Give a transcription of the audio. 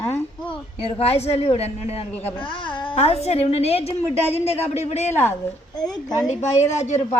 நீ ஒரு காய் சொல்லி விட 2 நாட்களுக்கு அப்புறம். அது சரி, உன்னை நேற்று விட்டாச்சு, இன்றைக்கு அப்படி இப்படி இல்லாது. கண்டிப்பாக ஏதாச்சும் ஒரு.